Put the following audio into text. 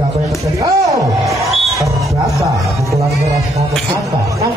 Apa yang terjadi? Oh, terbaca pukulan keras namun angka.